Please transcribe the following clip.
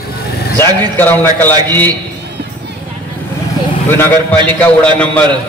जागृत गराउनका लागि यो नगरपालिका वडा नम्बर।